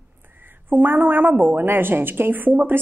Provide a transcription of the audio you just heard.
Fumar não é uma boa, né, gente? Quem fuma